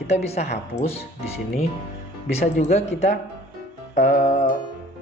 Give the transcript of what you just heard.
Kita bisa hapus di sini. Bisa juga kita